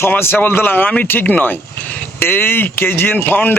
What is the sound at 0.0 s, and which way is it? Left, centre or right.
A man's voice, left.